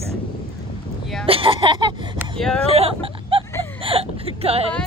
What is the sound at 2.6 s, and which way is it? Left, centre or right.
Speech, centre.